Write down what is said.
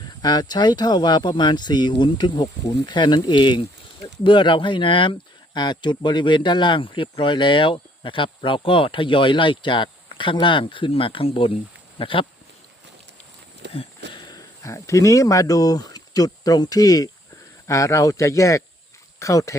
ใช้ท่อวาล์วประมาณ 4 หุนถึง 6 หุนแค่นั้นเอง เมื่อเราให้น้ำจุดบริเวณด้านล่างเรียบร้อยแล้วนะครับ เราก็ทยอยไล่จากข้างล่างขึ้นมาข้างบนนะครับ ทีนี้มาดูจุดตรงที่ เราจะแยก เข้าแถ